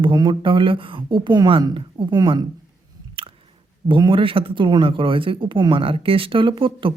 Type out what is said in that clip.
ভ্রমরটা হলো উপমান, উপমান ভ্রমরের সাথে তুলনা করা হয়েছে উপমান। আর কেশটা হলো প্রত্যক্ষ।